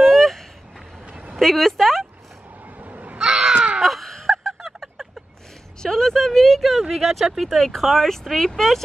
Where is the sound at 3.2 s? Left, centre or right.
Centre.